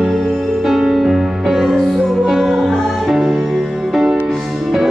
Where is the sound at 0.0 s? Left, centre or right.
Centre.